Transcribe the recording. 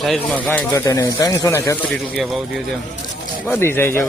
સાઈઝમાં કાંઈ ઘટે નહીં. 336 રૂપિયા ભાવ થયો છે. બધી સાઈઝ.